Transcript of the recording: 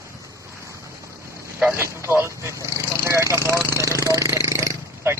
Charlie 2 to all station. পিছন থেকে একটা বড় চ্যানেল লরি যাচ্ছে। সাইড।